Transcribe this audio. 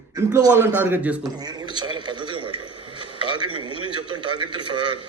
ఇంట్లో వాళ్ళని టార్గెట్ చేసుకుంటారు. మీరు కూడా చాలా పద్ధతిగా మాట్లాడారు. టార్గెట్ మీకు ముందు నుంచి చెప్తాను, టార్గెట్.